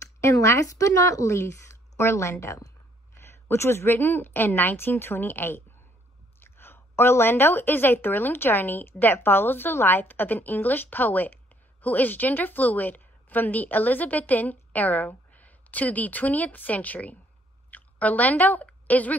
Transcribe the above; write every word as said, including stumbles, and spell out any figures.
And last but not least, Orlando, which was written in nineteen twenty-eight. Orlando is a thrilling journey that follows the life of an English poet who is gender fluid from the Elizabethan era to the twentieth century. Orlando is